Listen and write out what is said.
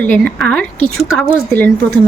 আর কিছু কাগজ দিলেন প্রথমে।